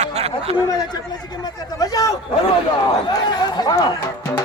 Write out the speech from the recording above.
आणि तुम्ही माझ्या चपलाची किंमत करता. बजाव. बरोबर. हा.